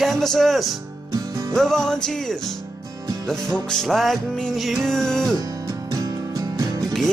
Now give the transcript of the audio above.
Canvassers, the volunteers, the folks like me and you.